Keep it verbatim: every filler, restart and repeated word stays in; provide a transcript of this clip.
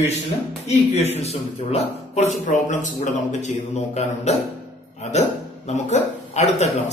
ഇക്വേഷനും ഈ ഇക്വേഷൻസും വെച്ചുള്ള കുറച്ച് പ്രോബ്ലംസ് കൂടെ നമുക്ക് ചെയ്തു നോക്കാനുണ്ട്. അത് നമുക്ക് അടുത്ത ക്ലാസ്.